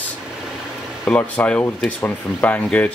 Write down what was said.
But like I say, I ordered this one from Banggood.